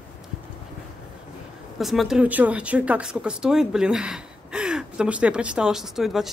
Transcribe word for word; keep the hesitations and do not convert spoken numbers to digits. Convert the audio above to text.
Посмотрю, что, что и как, сколько стоит, блин. Потому что я прочитала, что стоит двадцать.